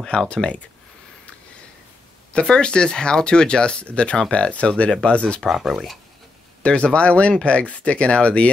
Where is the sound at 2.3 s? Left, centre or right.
Left.